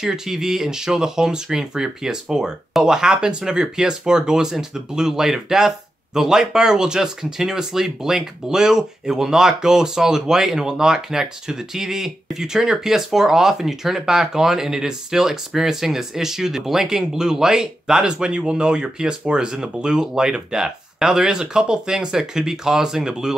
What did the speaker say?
To your TV and show the home screen for your PS4. But what happens whenever your PS4 goes into the blue light of death? The light bar will just continuously blink blue. It will not go solid white and it will not connect to the TV. If you turn your PS4 off and you turn it back on and it is still experiencing this issue, the blinking blue light, that is when you will know your PS4 is in the blue light of death. Now there is a couple things that could be causing the blue